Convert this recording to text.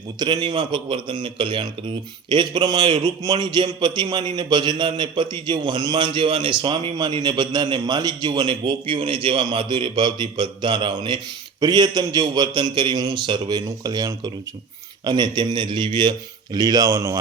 પુત્રની માફક વર્તનને કલ્યાણ કરું છું. એ જ પ્રમાણે રૂકમણી જેમ પતિ માનીને ભજનારને પતિ જેવું, હનુમાન જેવાને સ્વામી માનીને ભજનારને માલિક જેવું અને ગોપીઓને જેવા માધુર્ય ભાવથી ભજનારાઓને પ્રિયતમ જેવું વર્તન કરી હું સર્વેનું કલ્યાણ કરું છું અને તેમને દિવ્ય લીલાઓનો.